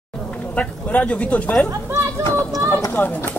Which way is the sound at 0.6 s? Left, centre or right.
Left.